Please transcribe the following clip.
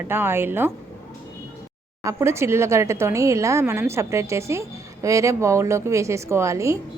ఆయిల్లో. అప్పుడు చిల్లుల గరిటెతోని ఇలా మనం సపరేట్ చేసి వేరే బౌల్లోకి వేసేసుకోవాలి.